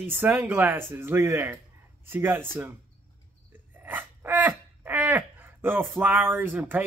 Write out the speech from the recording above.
Sunglasses, look at there. She got some little flowers and